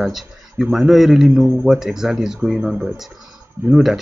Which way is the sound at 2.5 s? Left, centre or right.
Centre.